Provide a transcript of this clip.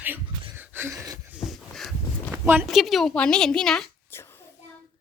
หวานคลิปอยู่หวานไม่เห็นพี่นะ